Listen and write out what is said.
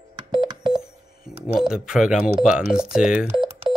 what the programmable buttons do.